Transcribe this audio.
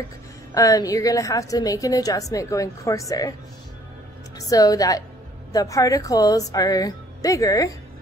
You're gonna have to make an adjustment going coarser so that the particles are bigger.